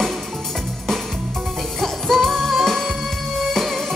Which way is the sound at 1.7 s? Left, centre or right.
Centre.